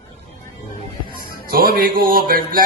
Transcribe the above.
So మీకు ఓ bed.